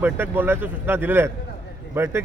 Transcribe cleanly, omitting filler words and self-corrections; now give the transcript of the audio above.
बैठक बोलण्याच्या सूचना दिलेल्या आहेत. बैठक.